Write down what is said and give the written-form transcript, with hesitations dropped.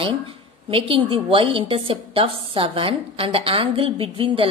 Making the y-intercept of 7 and the angle between the